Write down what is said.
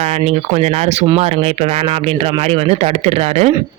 நீங்கள் கொஞ்ச நேரம் சும்மா இருங்க, இப்போ வேணாம் அப்படின்ற மாதிரி வந்து தடுத்துடுறாரு.